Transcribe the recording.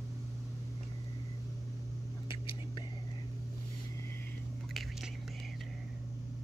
Monkey feeling better. Monkey feeling better.